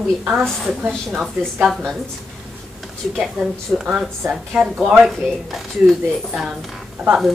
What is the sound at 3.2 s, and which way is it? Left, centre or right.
Speech, centre.